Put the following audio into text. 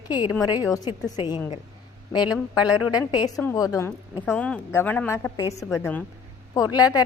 இருமுறை யோசித்து செய்யுங்கள். மேலும் பலருடன் பேசும்போதும் மிகவும் கவனமாக பேசுவதும் பொருளாதார.